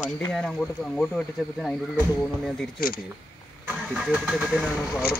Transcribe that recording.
വണ്ടി ഞാൻ അങ്ങോട്ട് വെട്ടിച്ചപ്പോഴത്തേന് അതിന്റെ ഉള്ളിലോട്ട് പോകുന്നതുകൊണ്ട് ഞാൻ തിരിച്ചു വെട്ടിച്ചു. തിരിച്ചു വെട്ടിച്ചപ്പോഴത്തേനാണ് അവിടെ.